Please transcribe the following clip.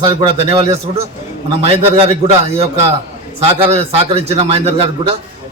కూడా ధన్యవాదాలు చేసుకుంటూ మన మహేందర్ గారికి కూడా ఈ యొక్క సహకరించిన మహేందర్ గారికి కూడా.